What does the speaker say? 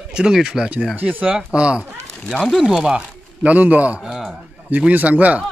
几吨给出来今天？这次啊，2吨多吧。2吨多。嗯，1公斤3块。